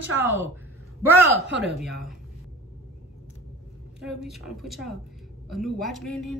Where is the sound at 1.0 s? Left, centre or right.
Right.